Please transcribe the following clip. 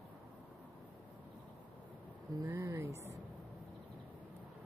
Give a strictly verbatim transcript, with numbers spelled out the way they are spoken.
Nice.